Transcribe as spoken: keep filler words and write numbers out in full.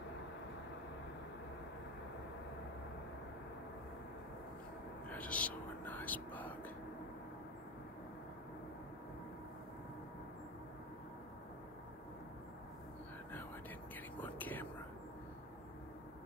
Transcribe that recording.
I just saw a nice buck. I know I didn't get him on camera.